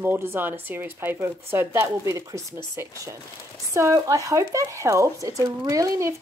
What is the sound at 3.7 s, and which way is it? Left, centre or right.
Speech, right.